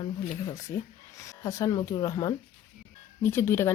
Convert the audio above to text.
ভুল লিখে ফেলছি। হাসান মতিউর রহমান। নিচে দুইটা গান।